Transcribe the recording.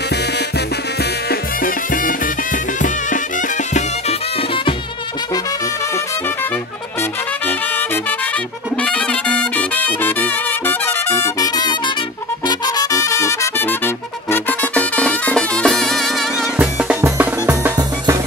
(no speech)